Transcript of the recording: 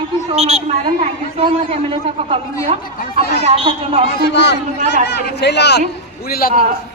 Thank you so much, madam. Thank you so much, MLA sir, for coming here. আপনাকে আসার জন্য অসংখ্য ধন্যবাদ আজকের এই প্রোগ্রামে।